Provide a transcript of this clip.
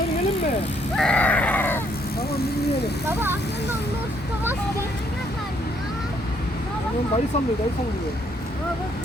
Binelim mi? Tamam, binmeyelim. Baba aslında onu tutamaz ki. Tamam, dayı sallıyor, dayı sallıyor.